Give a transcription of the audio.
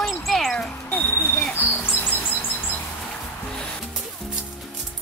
Going there. There.